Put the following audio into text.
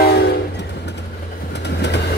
(no speech)